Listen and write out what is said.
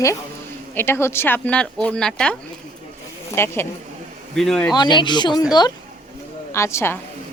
এটা হচ্ছে আপনার ওড়নাটা, দেখেন অনেক সুন্দর। আচ্ছা।